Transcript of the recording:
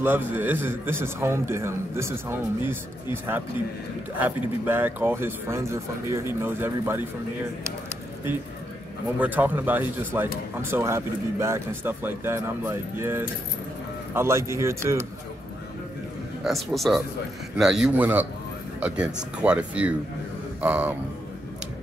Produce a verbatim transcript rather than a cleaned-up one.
Loves it. This is this is home to him. This is home. He's he's happy to, happy to be back. All his friends are from here. He knows everybody from here. He when we're talking about, he's just like, I'm so happy to be back and stuff like that. And I'm like, yeah, I like it here too. That's what's up. Now, you went up against quite a few um,